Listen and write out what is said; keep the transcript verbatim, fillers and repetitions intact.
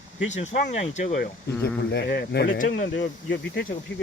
대신 수확량이 적어요. 이게 본래. 예, 본래 적는데 요, 요 밑에 저거 비교.